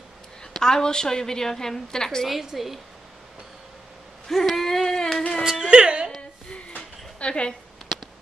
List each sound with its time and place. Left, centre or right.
0.5 s a woman's voice: centre
2.2 s a woman's voice: centre
4.3 s a sound: centre
5.4 s speech: centre
7.2 s speech: left